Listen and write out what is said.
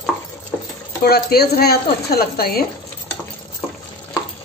थोड़ा तेज रहा तो अच्छा लगता है ये।